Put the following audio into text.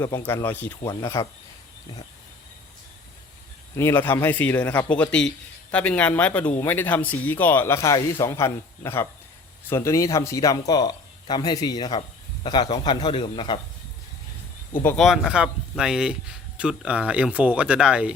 พื่อป้องกันรอยขีดข่วนนะครับ นะฮะ นี่เราทำให้ฟรีเลยนะครับ ปกติถ้าเป็นงานไม้ประดู่ไม่ได้ทำสีก็ราคาอยู่ที่ 2,000 นะครับ ส่วนตัวนี้ทำสีดำก็ทำให้ฟรีนะครับ ราคา 2,000 เท่าเดิมนะครับ อุปกรณ์นะครับในชุดM4 ก็จะได้